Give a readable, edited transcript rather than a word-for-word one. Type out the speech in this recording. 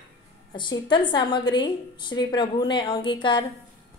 શીતલ સામગ્રી શ્રી પ્રભુને અંગીકાર.